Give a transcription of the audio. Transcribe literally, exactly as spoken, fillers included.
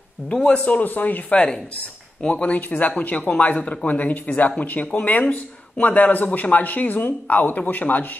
Duas soluções diferentes. Uma quando a gente fizer a continha com mais, outra quando a gente fizer a continha com menos. Uma delas eu vou chamar de x um, a outra eu vou chamar de